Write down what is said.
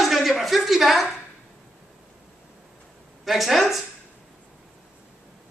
Was going to get my 50 back. Make sense?